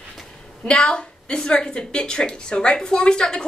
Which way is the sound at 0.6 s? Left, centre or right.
Centre.